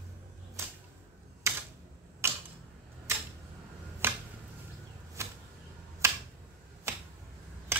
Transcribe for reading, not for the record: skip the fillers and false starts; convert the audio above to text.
(no speech)